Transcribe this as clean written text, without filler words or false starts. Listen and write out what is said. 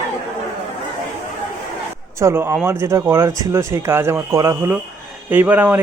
চলো, আমার যেটা করার ছিল সেই কাজ আমার করা হলো। এইবার আমার।